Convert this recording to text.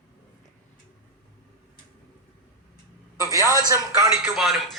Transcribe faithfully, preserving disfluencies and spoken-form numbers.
വ്യാജം കാണിക്കുവാനും.